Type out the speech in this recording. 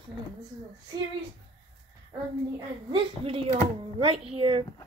This is a series. I'm going to end this video right here.